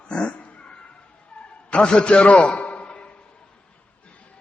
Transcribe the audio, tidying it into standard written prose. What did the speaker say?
다섯째로.